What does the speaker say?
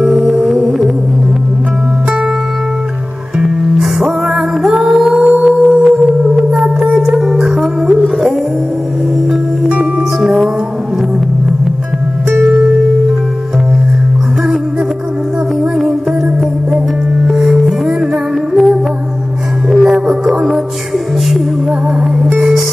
For I know that they don't come with age. No, no, no. Well, I ain't never gonna love you any better, baby. And I'm never, never gonna treat you right.